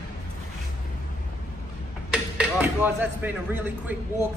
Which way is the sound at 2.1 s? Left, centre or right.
Centre.